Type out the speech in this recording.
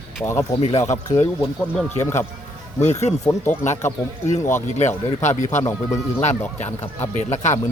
พอครับผมอีกแล้วครับเคยอุบลคนเมืองเข็มครับ มือขึ้นฝนตกหนักครับผมอึ้งออกอีกแล้วเดี๋ยวพาบีพาน้องไปเบิ่งอึ่งล้านดอกจานครับอัปเดตราคามือ